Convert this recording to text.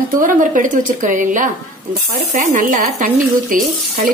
துவரம் பருப்பு எடுத்து வச்சிருக்கோம் இல்லைங்களா, அந்த பருப்பை நல்லா தண்ணி ஊற்றி கழுவி.